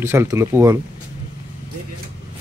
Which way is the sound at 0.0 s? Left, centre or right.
Centre.